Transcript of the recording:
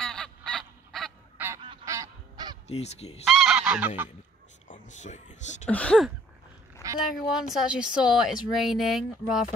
These geese remain unfazed. Hello everyone, so as you saw, it's raining rather